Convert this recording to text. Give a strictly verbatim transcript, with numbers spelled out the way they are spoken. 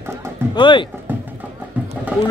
ओए।